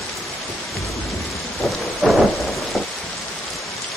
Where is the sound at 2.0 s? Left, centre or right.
Centre.